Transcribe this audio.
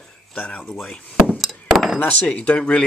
That out of the way. And that's it. You don't really